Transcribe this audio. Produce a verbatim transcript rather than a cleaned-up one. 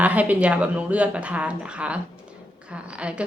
ให้เป็นยาบำรุงเลือดมาทานนะคะ ค่ะอันก็